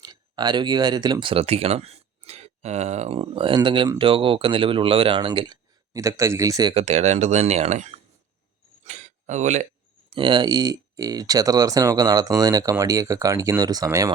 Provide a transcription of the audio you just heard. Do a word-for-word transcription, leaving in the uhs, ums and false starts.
ആരോഗ്യകാര്യത്തിലും ശ്രദ്ധിക്കണം. എന്തെങ്കിലും രോഗമൊക്കെ നിലവിലുള്ളവരാണെങ്കിൽ വിദഗ്ധ ചികിത്സയൊക്കെ തേടേണ്ടത് തന്നെയാണ്. അതുപോലെ ഈ ക്ഷേത്ര ദർശനമൊക്കെ നടത്തുന്നതിനൊക്കെ മടിയൊക്കെ കാണിക്കുന്ന ഒരു സമയമാണ്.